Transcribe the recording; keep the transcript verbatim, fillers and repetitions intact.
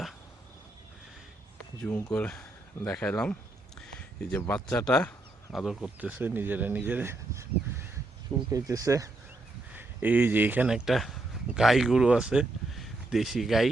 Zoom করে দেখাইলাম। এই যে বাচ্চাটা আদর করতেছে, নিজেরা নিজেরে চুলকাইতেছে। এই যে এখানে একটা গাই গরু আছে, দেশি গাই।